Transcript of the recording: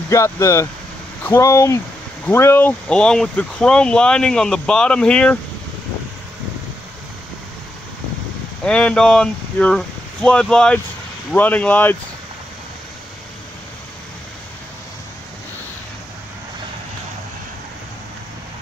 You've got the chrome grille along with the chrome lining on the bottom here and on your floodlights, running lights.